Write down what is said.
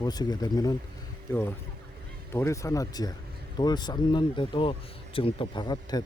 보시게 되면은 요 돌이 사놨지. 돌 쌓는데도 지금 또 바깥에.